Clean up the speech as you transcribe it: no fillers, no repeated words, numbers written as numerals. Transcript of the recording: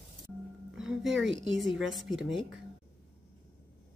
Very easy recipe to make.